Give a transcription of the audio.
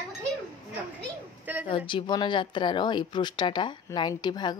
ତ ଜୀବନ ଯାତ୍ରାର ଏଇ ପୃଷ୍ଠାଟା 90 ଭାଗ।